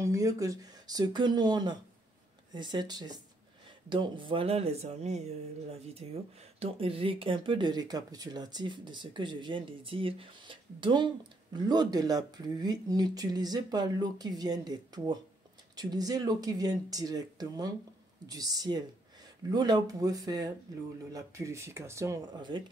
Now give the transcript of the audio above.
Mieux que ce que nous on a. Et c'est triste. Donc voilà les amis, la vidéo. Donc un peu de récapitulatif de ce que je viens de dire. Donc l'eau de la pluie, n'utilisez pas l'eau qui vient des toits. Utilisez l'eau qui vient directement du ciel. L'eau là, vous pouvez faire la purification avec.